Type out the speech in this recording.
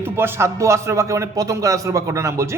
হেতুপদ সাধ্য আশ্রয় বাক্য মানে প্রথমকার আশ্রয় বাক্যটার নাম বলছি।